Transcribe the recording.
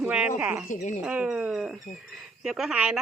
แม่นค่ะ เออ เดี๋ยวก็หายนะ